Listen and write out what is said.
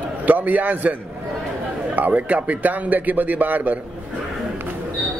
Tommy Jansen, awe kapitan di ekipo di Barber.